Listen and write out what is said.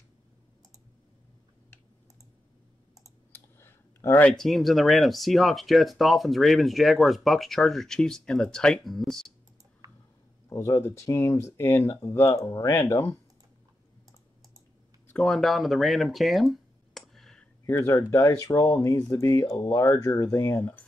All right, teams in the random. Seahawks, Jets, Dolphins, Ravens, Jaguars, Bucks, Chargers, Chiefs, and the Titans. Those are the teams in the random. Let's go on down to the random cam. Here's our dice roll. Needs to be larger than